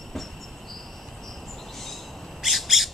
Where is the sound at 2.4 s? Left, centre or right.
Centre.